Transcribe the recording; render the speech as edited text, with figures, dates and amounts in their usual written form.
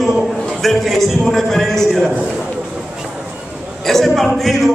Del que hicimos referencia. Ese partido.